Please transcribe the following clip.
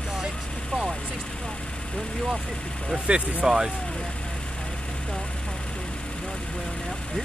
65. 65. Well, you are 55. We're 55. Yeah, okay. Dark parking, wearing out.